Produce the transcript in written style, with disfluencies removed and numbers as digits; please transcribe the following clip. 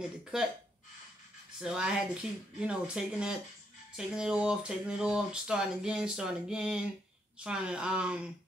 To cut. So I had to keep, you know, taking it off, starting again, trying to